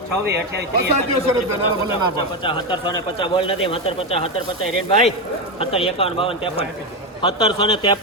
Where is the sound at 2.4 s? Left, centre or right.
Centre.